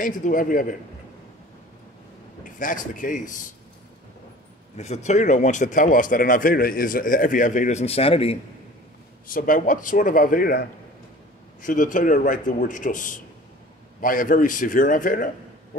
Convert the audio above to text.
To do every Aveira. If that's the case, and if the Torah wants to tell us that an Aveira is, every Aveira is insanity, so by what sort of Aveira should the Torah write the word shtus? By a very severe Aveira?